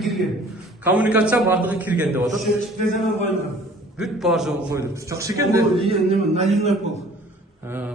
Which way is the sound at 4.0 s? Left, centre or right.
Centre.